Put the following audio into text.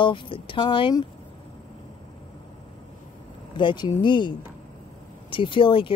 The time that you need to feel like you're